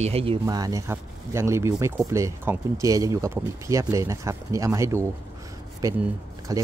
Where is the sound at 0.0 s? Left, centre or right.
Right.